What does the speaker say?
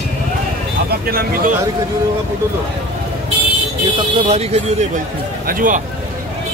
आप आपके नाम की दो। भारी खजूरों का फोटो लो। ये सबसे भारी खजूर है भाई। अजुआ।